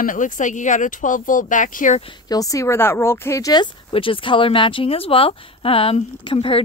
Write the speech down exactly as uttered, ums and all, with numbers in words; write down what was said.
Um, it looks like you got a twelve volt back here. You'll see where that roll cage is, which is color matching as well, um, compared